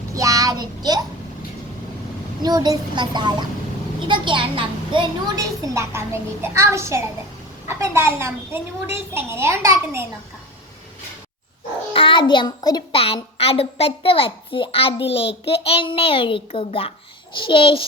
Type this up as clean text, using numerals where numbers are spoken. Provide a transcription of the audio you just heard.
Carrot, noodles masala. ഇതൊക്കെയാണ് നമുക്ക് noodles ഉണ്ടാക്കാൻ വേണ്ടിയിട്ട് ആവശ്യമുള്ളത്. അപ്പോൾ എന്തായാലും നമുക്ക് നൂഡിൽസ് എങ്ങനെയാണ് ഉണ്ടാക്കുന്നതെന്ന് നോക്കാം. ആദ്യം ഒരു പാൻ അടുപ്പത്ത് വച്ച് അതിലേക്ക് എണ്ണയൊഴിക്കുക. ശേഷം.